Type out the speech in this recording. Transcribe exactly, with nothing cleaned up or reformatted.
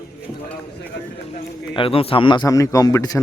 একদম সামনাসামনি কম্পিটিশান।